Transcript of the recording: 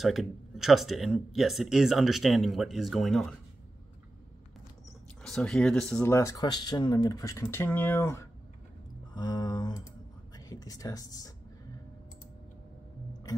So I could trust it. And yes, it is understanding what is going on. So here, this is the last question. I'm going to push continue. I hate these tests.